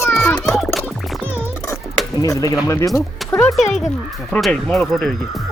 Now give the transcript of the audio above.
ഇനി ഇതിലേക്ക് നമ്മൾ എന്ത് ചെയ്യുന്നു? ഫ്രൂട്ടി ഒഴിക്കുന്നു. ഫ്രൂട്ടി കഴിക്കും മോള്, ഫ്രൂട്ടി കഴിക്കും.